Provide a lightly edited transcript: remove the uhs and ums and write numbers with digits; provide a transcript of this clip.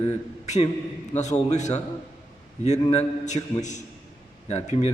Pim nasıl olduysa yerinden çıkmış. Yani pim.